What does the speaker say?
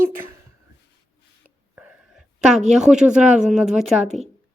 Так, я хочу зразу на 20-й.